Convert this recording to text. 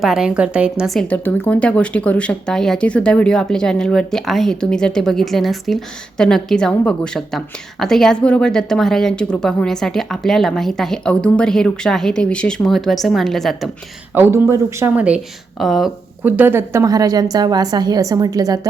पारायण करता येत नसेल तर तुम्ही कोणत्या गोष्टी करू शकता याचीसुद्धा व्हिडिओ आपल्या चॅनलवरती आहे. तुम्ही जर ते बघितले नसतील तर नक्की जाऊन बघू शकता. आता याचबरोबर दत्त महाराजांची कृपा होण्यासाठी आपल्याला माहीत आहे औदुंबर हे वृक्ष आहे ते विशेष महत्त्वाचं मानलं जातं. औदुंबर वृक्षामध्ये खुद्द दत्त महाराजांचा वास आहे असं म्हटलं जातं.